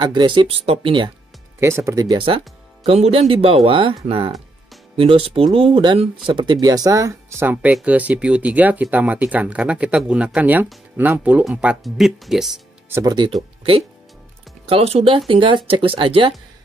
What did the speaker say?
Aggressive stop ini ya. Oke, seperti biasa. Kemudian di bawah, nah Windows 10 dan seperti biasa sampai ke CPU 3 kita matikan karena kita gunakan yang 64 bit guys. Seperti itu. Oke. Kalau sudah tinggal checklist aja.